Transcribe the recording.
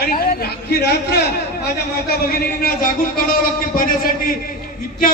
आणि अख्खी रात्र माझ्या माता भगिनींना जागून काढावं लागते पाण्यासाठी. इतक्या.